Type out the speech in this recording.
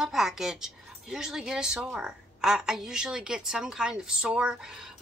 Package, I usually get a sore. I usually get some kind of sore.